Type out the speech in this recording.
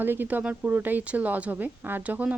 তাহলে কিন্তু আমার পুরোটাই ইচ্ছে লস হবে। আর যখন